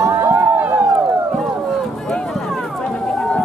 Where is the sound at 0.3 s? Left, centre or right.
Right.